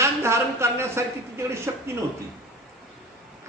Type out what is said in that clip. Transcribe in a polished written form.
धारण करण्यासारखी तिच्याकडे शक्ती नव्हती.